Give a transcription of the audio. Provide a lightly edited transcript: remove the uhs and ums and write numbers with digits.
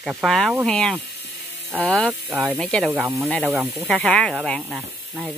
Cà pháo hen, ớt, rồi mấy trái đậu gồng, hôm nay đậu gồng cũng khá khá rồi các bạn nè. Nay.